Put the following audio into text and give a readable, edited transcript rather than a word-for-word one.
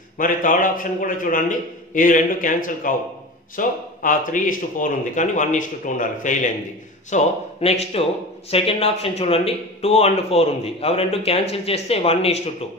మరి third option కూడా చూడండి, ఈ రెండు క్యాన్సిల్ కావు. సో ఆ 3:4 ఉంది కానీ 1:2 ఉండాలి, ఫెయిల్ అయింది. So next second option చూడండి, 2 అండ్ 4 ఉంది, అవి రెండు క్యాన్సిల్ చేస్తే 1:2.